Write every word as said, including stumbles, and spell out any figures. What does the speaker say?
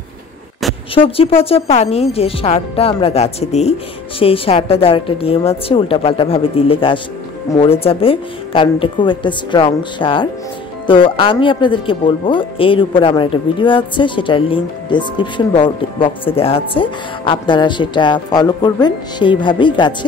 সবজি পচা পানি যে সারটা আমরা গাছে দিই, সেই সারটা দেওয়ার একটা নিয়ম আছে। উল্টাপাল্টাভাবে দিলে গাছ মরে যাবে, কারণ এটা খুব একটা স্ট্রং সার। তো আমি আপনাদেরকে বলবো, এর উপর আমার একটা ভিডিও আছে, সেটার লিঙ্ক ডেসক্রিপশন বক্সে দেওয়া আছে, আপনারা সেটা ফলো করবেন, সেইভাবেই গাছে।